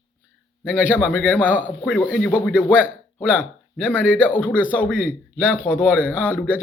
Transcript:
နိုင်ငံခြားမှာ အမေရိကန်မှာ ခွေးတွေကို အင်္ကျီဝတ်ပြီးတွေဝတ် ဟုတ်လား။ မျက်မှန်တွေတပ် ဦးထုပ်တွေဆောင်းပြီး လမ်းခေါ်သွားတယ်။ ဟာ လူတ